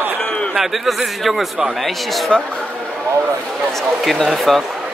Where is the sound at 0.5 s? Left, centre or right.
Centre.